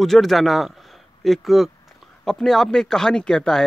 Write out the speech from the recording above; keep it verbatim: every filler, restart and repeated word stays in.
उजड़ जाना एक अपने आप में एक कहानी कहता है।